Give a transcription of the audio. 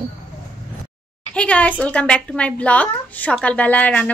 Hey guys, welcome back to my blog. সকালবেলা রান্না।